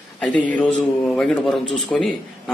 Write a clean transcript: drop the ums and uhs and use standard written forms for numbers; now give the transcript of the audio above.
అయితే ఈ రోజు వైకుంఠపురం చూసుకొని.